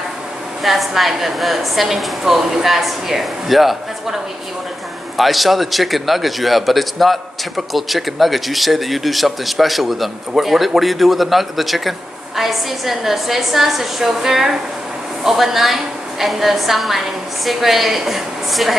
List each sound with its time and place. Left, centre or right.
0.7 s a man's voice: centre